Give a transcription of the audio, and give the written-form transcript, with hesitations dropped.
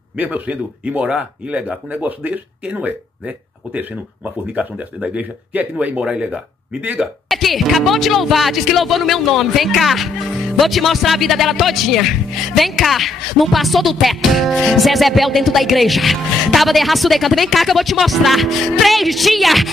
Mesmo eu sendo imoral, ilegal, com um negócio desse, quem não é, né? Acontecendo uma fornicação dessa dentro da igreja, quem é que não é imoral e ilegal? Me diga! Aqui, acabou de louvar, diz que louvou no meu nome. Vem cá, vou te mostrar a vida dela todinha. Vem cá, não passou do teto. Zezebel dentro da igreja. Tava de raço de canto. Vem cá que eu vou te mostrar. 3 dias.